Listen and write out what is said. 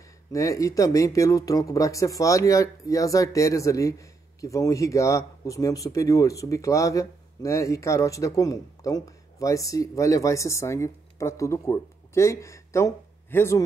né, e também pelo tronco braquicefálico e as artérias ali que vão irrigar os membros superiores, subclávia, né, e carótida comum. Então, vai levar esse sangue para todo o corpo, ok? Então, resumindo.